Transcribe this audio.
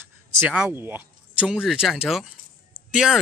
甲午中日战争第二。